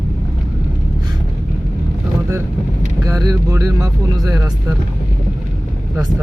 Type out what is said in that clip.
আমাদের গাড়ির বডির মাপ অনুযায়ী রাস্তার।